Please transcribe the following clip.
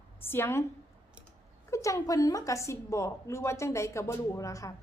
เสียงคือจั่งเพิ่นมากระซิบบอก หรือว่าจั่งใดก็บ่รู้ล่ะค่ะ